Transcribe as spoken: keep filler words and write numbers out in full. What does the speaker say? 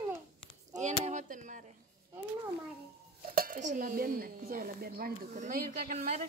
એને હોતન મારે. એનો મારે. પછી ઓલા બેન ને જો ઓલા બેન વાહિદું કરે. મયુર કાકાને મારે.